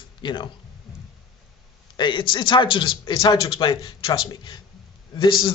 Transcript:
You know, it's hard to explain. Trust me. This is